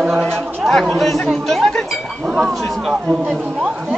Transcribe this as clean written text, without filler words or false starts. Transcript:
Tak, bo to jest na gryce. Wszystko. Te wino?